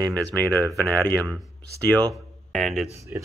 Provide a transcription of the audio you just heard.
Is made of vanadium steel, and it's